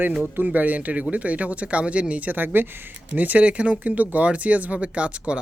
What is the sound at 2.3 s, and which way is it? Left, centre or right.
Speech, right.